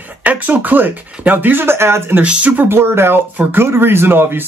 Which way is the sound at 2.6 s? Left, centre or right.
Right.